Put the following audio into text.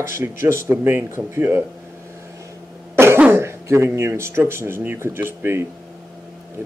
Actually just the main computer giving you instructions, and you could just be, you